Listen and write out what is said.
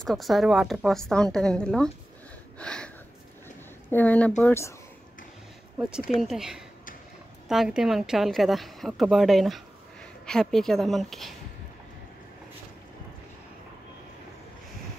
ఒకసారి వాటర్ పోస్తూ ఉంటాను ఇందులో. ఏమైనా బర్డ్స్ వచ్చి తింటే తాగితే మనకు చాలు కదా, ఒక్క బర్డ్ అయినా హ్యాపీ కదా మనకి.